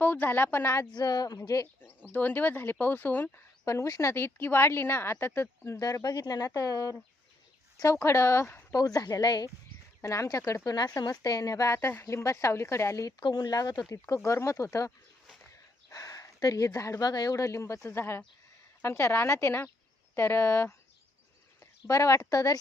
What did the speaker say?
पाऊस झाला, पण आज म्हणजे 2 दिवस झाले पाऊस होऊन, पण उष्णता इतकी वाढली ना आता तर दर बघितलं ना तर चौखडं पाऊस झालेला आहे. आणि आमच्याकडं पण असं मस्त आहे ना बा. आता लिंबात सावलीकडे आली, इतकं ऊन लागत होतं, इतकं गरमत होतं. तर हे झाड बघा, एवढं लिंबाचं झाड आमच्या रानात आहे ना, तर बरं वाटतं. तर.